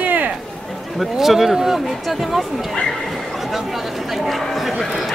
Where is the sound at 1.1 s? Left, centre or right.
Centre.